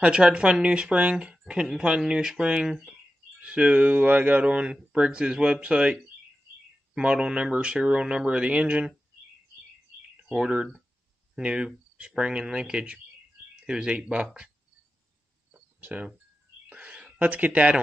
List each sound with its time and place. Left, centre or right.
0.0 s speech: centre
7.0 s speech: centre
10.2 s speech: centre
15.8 s speech: right
16.6 s a sound: right